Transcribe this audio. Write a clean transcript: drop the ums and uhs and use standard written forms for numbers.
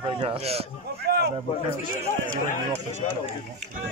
Ring us, and then we'll cancel it. You ring the office if not.